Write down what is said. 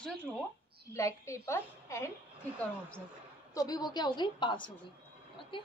Through black paper and thicker object, तो भी वो क्या हो गई, पास हो गई। ओके।